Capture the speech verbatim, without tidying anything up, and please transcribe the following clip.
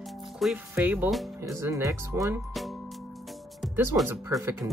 Clefable is the next one. This one's a perfect condition.